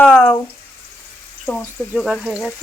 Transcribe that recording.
সমস্ত জোগাড় হয়ে গেছে।